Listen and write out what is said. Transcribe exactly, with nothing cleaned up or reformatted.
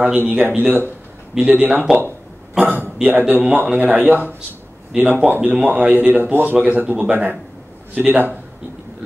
Hari ni kan, bila bila dia nampak dia ada mak dengan ayah, dia nampak bila mak dengan ayah dia dah tua sebagai satu bebanan. So dia dah.